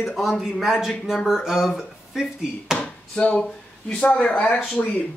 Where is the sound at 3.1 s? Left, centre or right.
Centre.